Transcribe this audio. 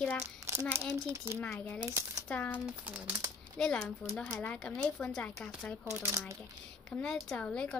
啦，咁係 MT 展賣嘅呢三款，呢兩款都係啦。咁呢款就係格仔鋪度買嘅，咁呢就呢個。